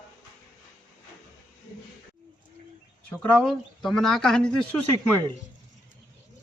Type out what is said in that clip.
છોકરાઓ, તમને આ કહાનીથી શું શીખ મળી?